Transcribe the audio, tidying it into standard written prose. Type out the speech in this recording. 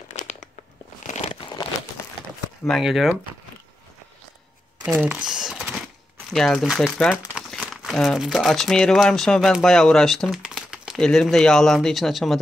Hemen geliyorum. Evet. Geldim tekrar. Burada açma yeri varmış ama ben bayağı uğraştım. Ellerim de yağlandığı için açamadım.